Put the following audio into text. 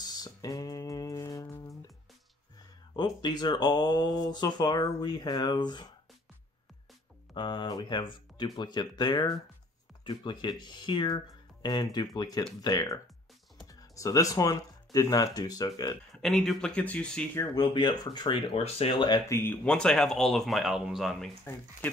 And oh, these are all so far. We have duplicate there, duplicate here, and duplicate there. So this one did not do so good. Any duplicates you see here will be up for trade or sale at the once I have all of my albums on me. I get